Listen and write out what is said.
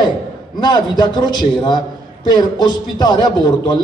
Navi da crociera per ospitare a bordo.